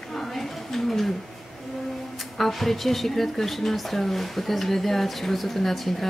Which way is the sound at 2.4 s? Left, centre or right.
Centre.